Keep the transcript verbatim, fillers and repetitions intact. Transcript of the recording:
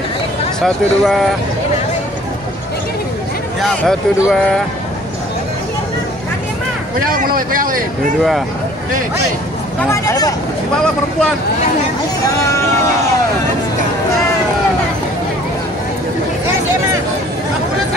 Satu, dua. Satu, dua. Dua, dua. Ayo, Pak. Di bawah perempuan.